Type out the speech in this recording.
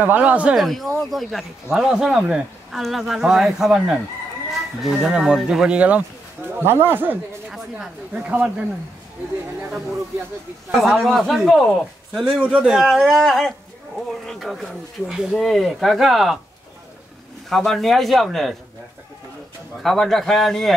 ভালো আছেন? ভালো আছেন আপনি? আল্লাহ ভালো। হ্যাঁ, খাবার নেন। দুজনের মধ্যে পড়ে গেলাম। ভালো আছেন? খাবার দেন। ভালো আছেন গো? কাকা, খাবার নিয়ে আইছি আপনার, খাবারটা খায়া নিয়ে।